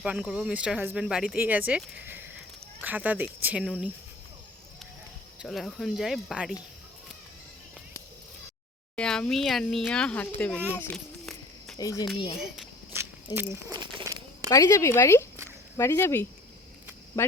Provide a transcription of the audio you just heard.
পান করবো। Mister husband বাড়িতেই আছে, খাতা দেখছেন উনি। চলো এখন যাই বাড়ি। আমি আর নিয়া হাঁটতে বেরিয়েছি। এই যে নিয়া, এই যে বাড়ি যাবি? বাড়ি বাড়ি যাবি? বাড়ি।